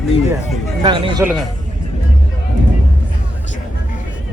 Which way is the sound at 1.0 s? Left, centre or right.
Centre.